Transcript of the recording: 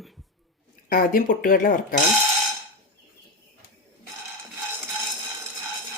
ആദ്യം പൊട്ടുകടല വറുക്കാം.